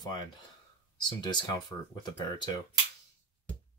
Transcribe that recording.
Find some discomfort with the pair too.